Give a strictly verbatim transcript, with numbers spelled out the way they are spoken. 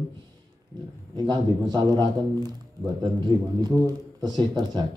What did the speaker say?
Ingkang dipun saluraken mboten nrimo niku tesih terjadi.